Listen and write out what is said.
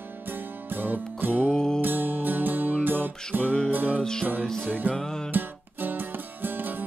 Ob Kohl, ob Schröder, ist scheißegal.